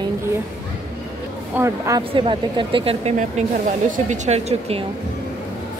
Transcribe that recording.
ये। और आपसे बातें करते करते मैं अपने घर वालों से बिछड़ चुकी हूँ।